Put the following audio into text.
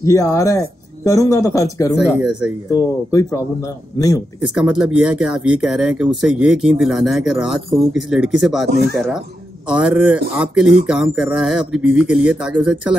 ये आ रहा है, करूंगा तो खर्च करूंगा, सही है, सही है। तो कोई प्रॉब्लम नहीं होती। इसका मतलब यह है कि आप ये कह रहे हैं कि उसे ये यकीन दिलाना है कि रात को वो किसी लड़की से बात नहीं कर रहा और आपके लिए ही काम कर रहा है, अपनी बीवी के लिए, ताकि उसे अच्छा।